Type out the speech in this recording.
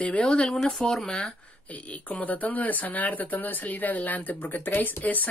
Te veo de alguna forma como tratando de sanar, tratando de salir adelante, porque traes